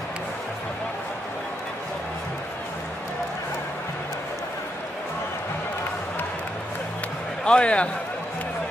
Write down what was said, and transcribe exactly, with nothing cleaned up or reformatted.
Oh yeah.